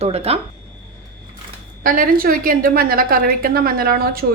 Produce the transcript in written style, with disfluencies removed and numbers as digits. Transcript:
കൊടുക്കാം. പലരും ചോദിക്കും എന്ത് മഞ്ഞള, കറി വെക്കുന്ന മഞ്ഞളാണോ?